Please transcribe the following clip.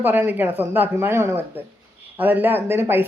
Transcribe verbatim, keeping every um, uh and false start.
പറയാൻ നിൽക്കുകയാണ്. സ്വന്തം അഭിമാനമാണ് വലുത്. അതല്ല, എന്തെങ്കിലും പൈസ.